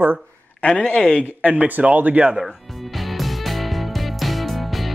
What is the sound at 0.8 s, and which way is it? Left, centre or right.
Speech, left.